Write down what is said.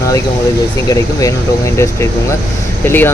நாளைக்கு உங்களுக்கு கெஸ்ஸிங் கிடைக்கும். வேணுன்றவங்க இன்ட்ரெஸ்ட் இருக்கவங்க டெலிகிராம்.